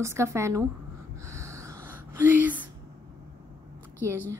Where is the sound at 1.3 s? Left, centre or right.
Centre.